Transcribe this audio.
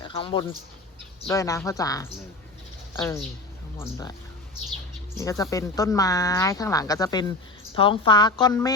ข้างบน ด้วยนะพ่อจ๋า เออ ข้างบนด้วย นี่ก็จะเป็นต้นไม้ข้างหลังก็จะเป็นท้องฟ้าก้อนเม